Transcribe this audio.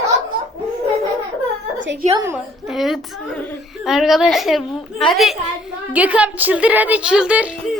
Çekiyor mu? Evet. Arkadaşlar bu hadi Gökalp çıldır, hadi çıldır.